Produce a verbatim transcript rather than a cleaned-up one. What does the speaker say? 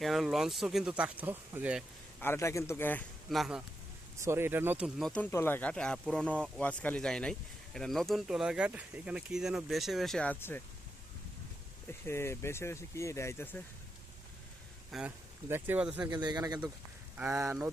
এখানে লঞ্চও কিন্তু থাকতো যে। আর এটা কিন্তু না না সরি, এটা নতুন নতুন ট্রলার ঘাট, পুরনো ওয়াইজখালি যায় নাই, এটা নতুন ট্রলার ঘাট। এখানে কি যেন বেশে বেশে আছে, বেশে বেশি কি এটা আইতেছে, হ্যাঁ দেখতেই পাচ্ছেন। কিন্তু এখানে কিন্তু।